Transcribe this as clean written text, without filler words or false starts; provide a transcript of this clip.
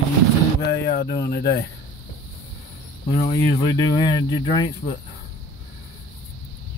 YouTube, how y'all doing today? We don't usually do energy drinks, but